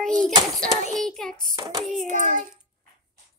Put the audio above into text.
He got spear.